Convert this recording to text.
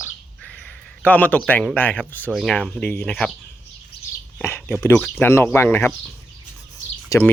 ก็เอามาตกแต่งได้ครับ สวยงามดีนะครับ อ่ะเดี๋ยวไปดูด้านนอกบ้างนะครับ จะมี